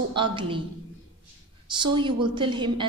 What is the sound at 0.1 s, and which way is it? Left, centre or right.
Speech, centre.